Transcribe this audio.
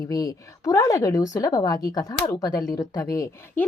ಪುರಾಣಗಳು ಸುಲಭವಾಗಿ ಕಥಾರೂಪದಲ್ಲಿರುತ್ತವೆ.